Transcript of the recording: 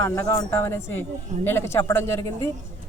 అండగా ఉంటామనేసి వీళ్ళకి చెప్పడం జరిగింది.